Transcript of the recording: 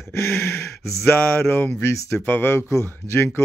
Zarąbisty. Pawełku, dziękuję.